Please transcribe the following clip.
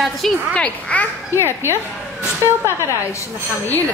Laten zien. Kijk, hier heb je Speelparadijs. En dan gaan we hier.